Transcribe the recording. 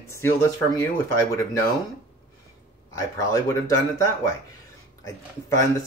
Steal this from you. If I would have known, I probably would have done it that way. I find this.